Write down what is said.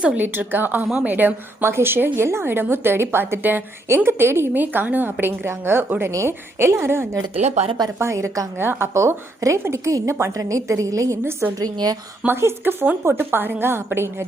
சொல்லிட்டு இருக்கான். ஆமா மேடம், மகேஷ் எல்லா இடமும் தேடி பார்த்துட்டேன், எங்க தேடியுமே காணும் அப்படிங்கிறாங்க. உடனே எல்லாரும் அந்த இடத்துல பரபரப்பா இருக்காங்க. அப்போ ரேவதிக்கு என்ன பண்றேன்னே தெரியல, என்ன சொல்றீங்க, மகேஷ்க்கு ஃபோன் போட்டு பாருங்க அப்படின்னு.